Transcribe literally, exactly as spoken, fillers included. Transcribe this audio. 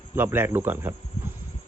รอบแรกดูก่อนครับ